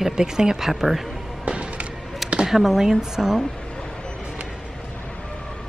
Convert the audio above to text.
Get a big thing of pepper. The Himalayan salt.